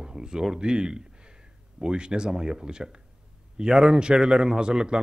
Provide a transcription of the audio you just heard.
Zor değil. Bu iş ne zaman yapılacak? Yarın çerilerin hazırlıklarını